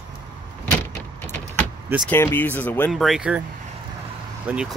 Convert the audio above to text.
This can be used as a windbreaker. Then you